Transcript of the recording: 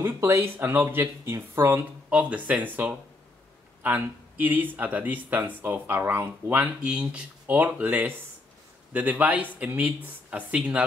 We place an object in front of the sensor and it is at a distance of around 1 inch or less, the device emits a signal.